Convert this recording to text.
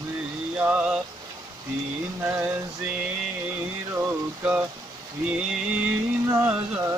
याती नज़ीरों का।